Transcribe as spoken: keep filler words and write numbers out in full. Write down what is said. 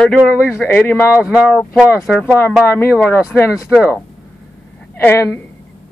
They're doing at least eighty miles an hour plus. They're flying by me like I was standing still. And